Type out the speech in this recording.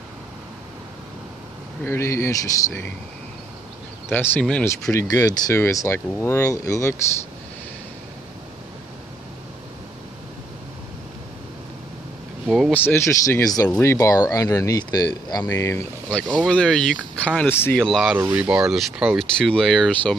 Pretty interesting. That cement is pretty good too. It's like real, it looks. Well, what's interesting is the rebar underneath it. I mean, like over there, you can kind of see a lot of rebar. There's probably two layers, so.